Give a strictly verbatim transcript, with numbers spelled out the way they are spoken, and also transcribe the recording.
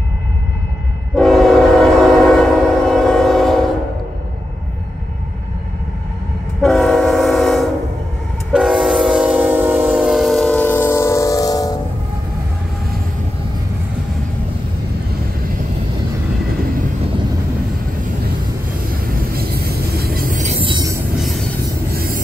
(no speech)